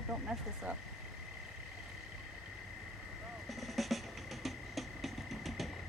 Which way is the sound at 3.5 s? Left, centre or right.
Centre.